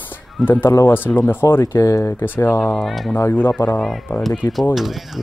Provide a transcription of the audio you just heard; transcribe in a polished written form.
Intentarlo hacerlo mejor y que sea una ayuda para el equipo. Y